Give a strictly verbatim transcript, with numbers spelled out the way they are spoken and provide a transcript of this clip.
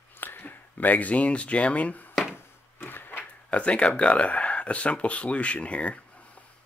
Magazines jamming. I think I've got a, a simple solution here.